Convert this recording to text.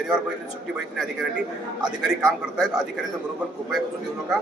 शनिवार बघितले, सुट्टी बघितली अधिकाऱ्यांनी. अधिकारी काम करतायत. अधिकाऱ्यांचं मनोबल कृपया खचून देऊ नका.